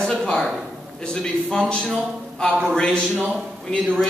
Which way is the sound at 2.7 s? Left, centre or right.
Centre.